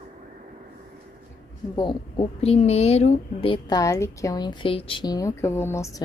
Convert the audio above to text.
Bom, o primeiro detalhe, que é um enfeitinho que eu vou mostrar.